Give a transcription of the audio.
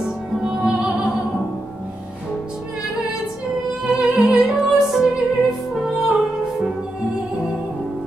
却皆有西仿佛。